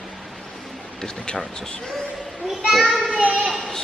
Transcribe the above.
Disney characters. We found it!